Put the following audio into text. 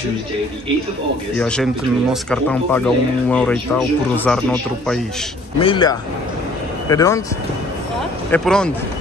E a gente no nosso cartão paga 1 euro e tal por usar noutro país. Milha, é de onde? É por onde?